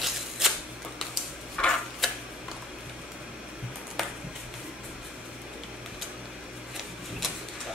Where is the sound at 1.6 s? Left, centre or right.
Centre.